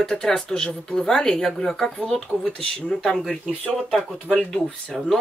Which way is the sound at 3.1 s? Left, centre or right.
Centre.